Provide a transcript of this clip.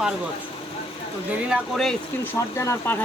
পার গজ। তো দেরি না করে স্ক্রিনশট দেন আর পাঠান।